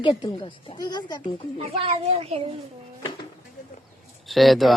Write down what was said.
সে তো।